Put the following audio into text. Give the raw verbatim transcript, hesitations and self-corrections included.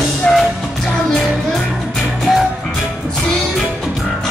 Jamming, see.